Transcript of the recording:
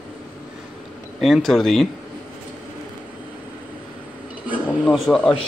Enter deyin. Ondan sonra.